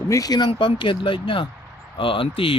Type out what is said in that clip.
Kumikinang pang headlight niya. Anti.